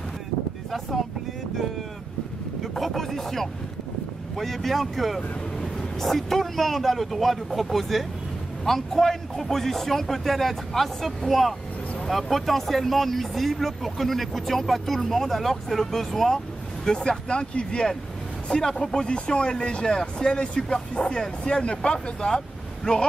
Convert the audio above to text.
Des assemblées de propositions. Vous voyez bien que si tout le monde a le droit de proposer, en quoi une proposition peut-elle être à ce point potentiellement nuisible pour que nous n'écoutions pas tout le monde alors que c'est le besoin de certains qui viennent? Si la proposition est légère, si elle est superficielle, si elle n'est pas faisable, le rôle